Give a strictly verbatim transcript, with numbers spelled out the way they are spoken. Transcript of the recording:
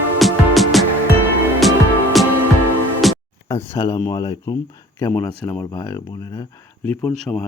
আসসালামু আলাইকুম, কেমন আছেন আমার ভাই বোনেরা? রিপন সমাহার।